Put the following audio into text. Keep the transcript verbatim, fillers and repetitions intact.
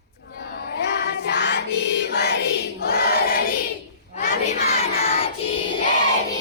छातीवरी कोरली अभिमानाची.